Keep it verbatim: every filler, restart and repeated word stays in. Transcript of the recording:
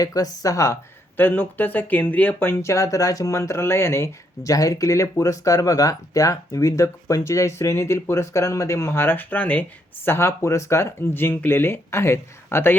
सहा. तर नुकतंच केंद्रीय पंचायत राज मंत्रालयाने जाहीर केलेले पुरस्कार बघा, त्या विविध पंचेचाळीस श्रेणीतील पुरस्कारांमध्ये महाराष्ट्राने सहा पुरस्कार जिंकलेले आहेत. आता.